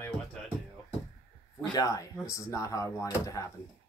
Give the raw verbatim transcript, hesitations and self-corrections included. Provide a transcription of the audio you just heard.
Me what to do. If we die, this is not how I want it to happen.